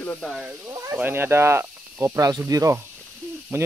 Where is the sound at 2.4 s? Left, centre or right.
Right.